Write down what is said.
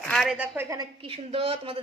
আর এই দেখো এখানে কি সুন্দর তোমাদের।